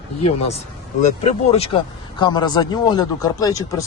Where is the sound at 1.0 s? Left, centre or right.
Left.